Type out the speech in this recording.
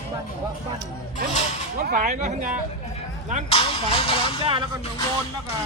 รถสายนะธัญญา ร้านน้องสายกับร้านย่าแล้วก็หนองโบนแล้วก็